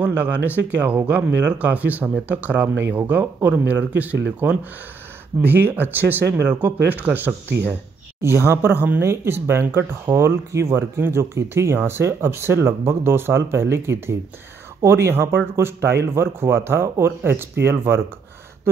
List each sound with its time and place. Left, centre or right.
0.0 s speech: centre
8.2 s speech: right